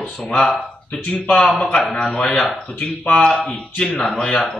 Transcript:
sungah tuucingpa makaihna nuai-ah, tuucingpa i cinna nuai-ah